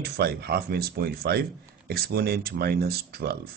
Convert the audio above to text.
5, half means 0.5, exponent minus 12.